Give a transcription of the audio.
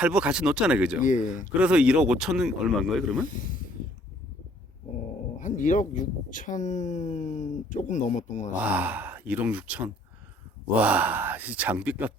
할부 같이 넣었잖아요, 그죠? 예. 그래서 1억 5천은 얼마인 거예요, 그러면? 한 1억 6천 조금 넘었던 것 같아요. 와, 1억 6천. 와, 이 장비값.